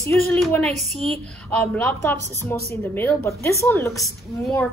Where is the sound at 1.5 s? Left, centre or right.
Centre.